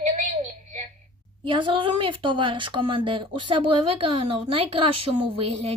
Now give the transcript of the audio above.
Ніндзя. Я зрозумів, товариш командир, усе буде виконано в найкращому вигляді.